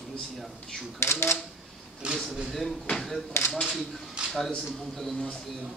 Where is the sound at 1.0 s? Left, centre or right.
Left.